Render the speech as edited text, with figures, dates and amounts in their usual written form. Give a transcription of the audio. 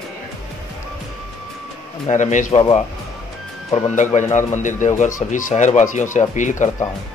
मैं रमेश बाबा, प्रबंधक बैजनाथ मंदिर देवघर, सभी शहरवासियों से अपील करता हूं।